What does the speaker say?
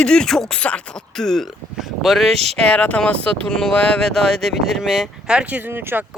Bedir çok sert attı. Barış eğer atamazsa turnuvaya veda edebilir mi? Herkesin 3 hakkı.